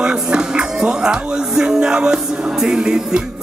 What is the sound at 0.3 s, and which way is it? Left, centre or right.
Music, centre.